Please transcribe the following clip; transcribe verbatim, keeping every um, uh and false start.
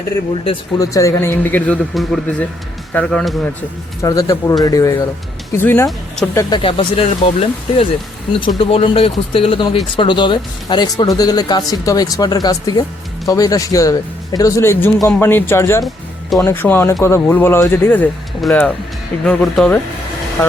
ব্যাটারির ভোল্টেজ ফুল হচ্ছে, আর এখানে ইন্ডিকেট যেহেতু ফুল করতেছে তার কারণে কমে যাচ্ছে। চার্জারটা পুরো রেডি হয়ে গেল। কিছুই না, ছোট্ট একটা ক্যাপাসিটারের প্রবলেম, ঠিক আছে? কিন্তু ছোট্ট প্রবলেমটাকে খুঁজতে গেলে তোমাকে এক্সপার্ট হতে হবে, আর এক্সপার্ট হতে গেলে কাজ শিখতে হবে এক্সপার্টের কাছ থেকে, তবে এটা শেখা যাবে। এটা ছিল এক্সুম কোম্পানির চার্জার। তো অনেক সময় অনেক কথা ভুল বলা হয়েছে, ঠিক আছে, ওগুলো ইগনোর করতে হবে। আর।